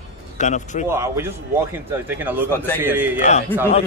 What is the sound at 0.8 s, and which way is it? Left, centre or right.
Speech, centre.